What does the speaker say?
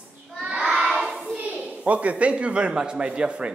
By 6. Okay, thank you very much, my dear friend.